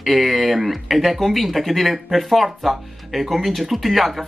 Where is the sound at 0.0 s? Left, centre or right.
Centre.